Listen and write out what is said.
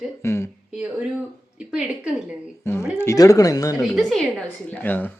ഈ ഒരു ഇപ്പൊ എടുക്കുന്നില്ല. ഇതെടുക്കണം ഇന്ന് തന്നെ. ഇത് ചെയ്യേണ്ട ആവശ്യമില്ല.